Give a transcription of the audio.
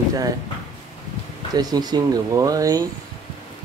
Trai xinh xinh của bố ấy.